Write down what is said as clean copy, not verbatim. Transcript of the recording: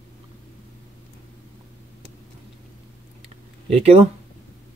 Y ahí quedó.